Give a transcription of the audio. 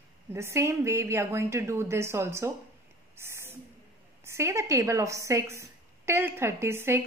The same way we are going to do this also. Say the table of 6 till 36.